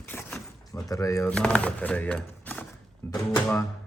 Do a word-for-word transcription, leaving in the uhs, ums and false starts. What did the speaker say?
Батарея одна, батарея друга.